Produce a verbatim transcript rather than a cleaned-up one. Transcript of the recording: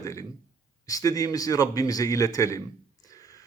Edelim. İstediğimizi Rabbimize iletelim.